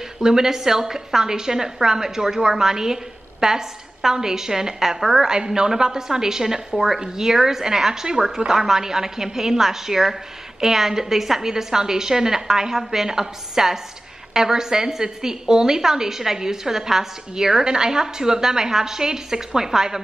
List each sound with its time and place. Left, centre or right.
0.2 s a woman's voice: centre